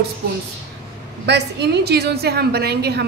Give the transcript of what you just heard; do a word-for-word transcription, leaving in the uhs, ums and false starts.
Spoons. बस इन्हीं चीज़ों से हम बनाएंगे हम।